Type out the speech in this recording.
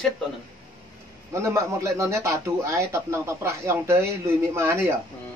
Sĭt tơ anŭn. Anŭn mă mơ̆ng tơlơi anŭn yơh ta tŭ ai, tăp năng ta prah ayŏng adơi, lui amĭ ama anai yơh.